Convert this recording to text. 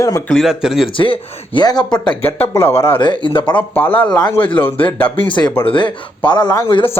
நமக்கு கிளியராக தெரிஞ்சிருச்சு. ஏகப்பட்ட கெட்டப்பில் வராரு. இந்த படம் பல லாங்குவேஜில் வந்து டப்பிங் செய்யப்படுது, பல லாங்குவேஜில்.